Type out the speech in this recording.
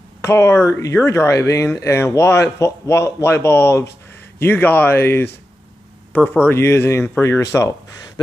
car you're driving and what light bulbs you guys prefer using for yourself.